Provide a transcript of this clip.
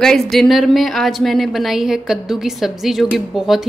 guys dinner में आज मैंने बनाई है कद्दू की सब्जी, जो कि बहुत ही